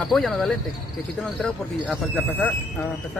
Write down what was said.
Apoyan a Valente, que quiten los letreros porque a pesar